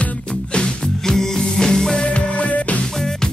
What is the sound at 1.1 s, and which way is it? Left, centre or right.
Music, centre.